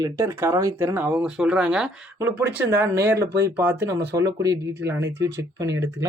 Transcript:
Litre கறவை திறன் அவங்க சொல்கிறாங்க. உங்களுக்கு பிடிச்சிருந்தா நேரில் போய் பார்த்து நம்ம சொல்லக்கூடிய டீட்டெயில் அனைத்தையும் செக் பண்ணி எடுத்துக்கலாம்.